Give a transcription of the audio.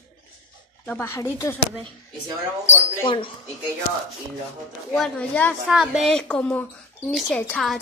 Los pajaritos se ven. Y si hablamos por play, bueno, y que yo y los otros. Bueno, ya sabes cómo dice. Chao.